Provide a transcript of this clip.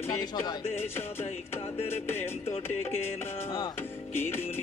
কাঁদে সদাই, তাদের প্রেম তো টেকে না। কি।